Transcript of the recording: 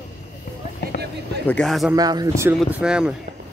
But guys, I'm out here chilling with the family.